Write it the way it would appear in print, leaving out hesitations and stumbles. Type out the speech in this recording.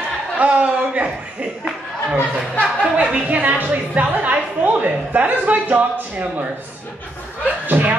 Oh, okay. So wait, we can't actually sell it? I sold it. That is my dog Chandler's. Chandler?